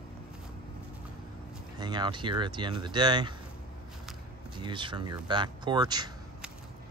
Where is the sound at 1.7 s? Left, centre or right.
Centre.